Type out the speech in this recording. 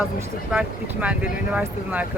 Yazmıştık. Berk Dikmen benim üniversiteden arkadaşım.